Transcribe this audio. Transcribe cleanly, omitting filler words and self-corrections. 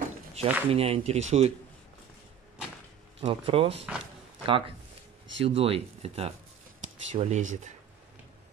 Сейчас меня интересует вопрос, как сюда это все лезет.